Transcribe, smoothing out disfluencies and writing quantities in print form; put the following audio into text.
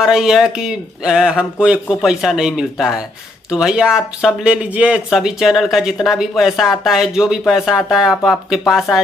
रही हैं कि हमको एक को पैसा नहीं मिलता है। तो भैया आप सब ले लीजिए, सभी चैनल का जितना भी पैसा आता है, जो भी पैसा आता है आप आपके पास आ।